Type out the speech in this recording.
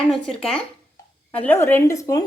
வச்சுருக்கேன். அதில் ஒரு 2 ஸ்பூன்.